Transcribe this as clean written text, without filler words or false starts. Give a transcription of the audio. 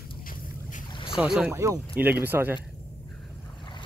Besar, besar. Mak Yong. Ni lagi besar saya.